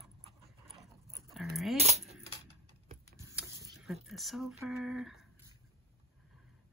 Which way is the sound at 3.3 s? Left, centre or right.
Centre.